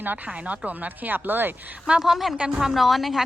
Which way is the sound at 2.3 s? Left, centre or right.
Right.